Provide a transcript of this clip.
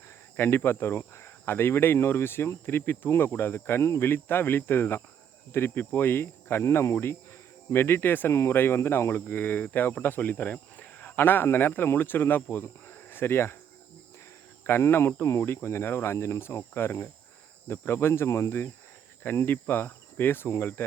கண்டிப்பாக தரும். அதை விட இன்னொரு விஷயம், திருப்பி தூங்கக்கூடாது. கண் விழித்தா விழித்தது தான். திருப்பி போய் கண்ணை மூடி மெடிடேஷன் முறை வந்து நான் உங்களுக்கு தேவைப்பட்டால் சொல்லித்தரேன். ஆனால் அந்த நேரத்தில் முழிச்சிருந்தால் போதும், சரியா? கண்ணை மட்டும் மூடி கொஞ்சம் நேரம் ஒரு 5 நிமிஷம் உட்காருங்க. இந்த பிரபஞ்சம் வந்து கண்டிப்பாக பேசும் உங்கள்கிட்ட.